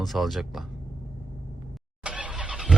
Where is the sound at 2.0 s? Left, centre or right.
Centre.